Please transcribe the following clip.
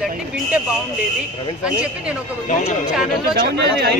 వింటే బాగుండేది అని చెప్పి నేను ఒక యూట్యూబ్ ఛానల్లో చెప్పడం.